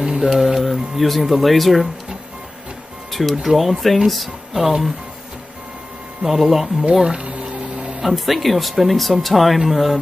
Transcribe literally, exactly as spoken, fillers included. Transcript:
And uh, using the laser to draw on things. Um, not a lot more. I'm thinking of spending some time uh,